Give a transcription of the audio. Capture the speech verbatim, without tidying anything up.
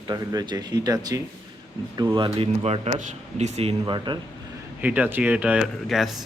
এটা হলো যে Hitachi dual inverter, D C inverter Hitachi. এটা গ্যাস।